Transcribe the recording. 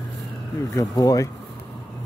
You're a good boy.